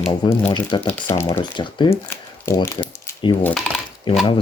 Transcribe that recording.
Ви можете так само розтягти отвір і отвір. І вона.